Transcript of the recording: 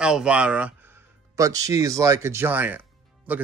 Elvira, but she's like a giant. Look at